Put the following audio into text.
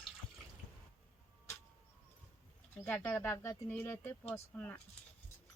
గడ్డకు తగ్గట్టు నీళ్ళు అయితే పోసుకున్నా.